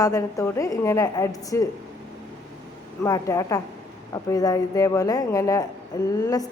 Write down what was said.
സാധനത്തോട് ഇങ്ങനെ അടിച്ച് മാറ്റാം കേട്ടോ. അപ്പോൾ ഇതേപോലെ ഇങ്ങനെ എല്ലാ.